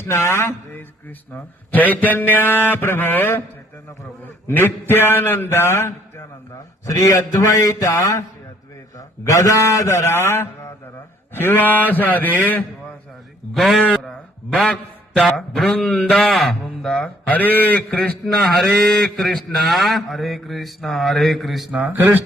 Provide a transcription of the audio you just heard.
Krishna. Jai Krishna. Chaitanya Prabhu. Chaitanya Prabhu. Nityananda. Nityananda. Shri Advaita. Shri Advaita. Gadadhara. Gadadhara. శ్రీవాసాది. శ్రీవాసాది. Gov Bhakta Brinda. Brinda. Hare Krishna Hare Krishna. Hare Krishna Hare Krishna. Krishna.